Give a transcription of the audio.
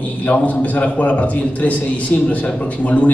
Y la vamos a empezar a jugar a partir del 13 de diciembre, o sea, el próximo lunes.